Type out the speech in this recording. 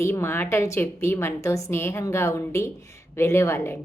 మాటలు చెప్పి మనతో స్నేహంగా ఉండి వెళ్ళేవాళ్ళండి.